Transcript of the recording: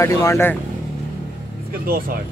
Demand है? इसके 260।